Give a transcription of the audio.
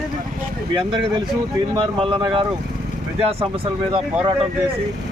మీ అందరికీ తెలుసు, తీన్మార్ మల్లన్న గారు ప్రజా సమస్యల మీద పోరాటం చేసి